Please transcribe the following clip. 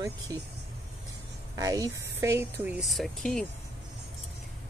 Aqui. Aí, feito isso aqui,